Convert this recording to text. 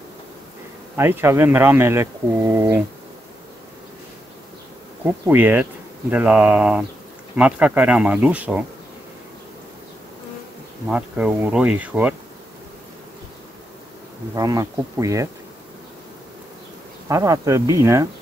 Aici avem ramele cu puiet de la matca care am adus-o, matcă uroișor, ramă cu puiet. Arată bine.